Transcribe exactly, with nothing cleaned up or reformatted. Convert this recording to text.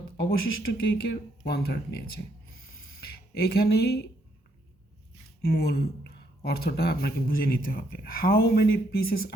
অবশিষ্ট কেকের one third নিয়েছে। এইখানেই মূল অর্থটা আপনাকে বুঝে নিতে হবে। How many pieces?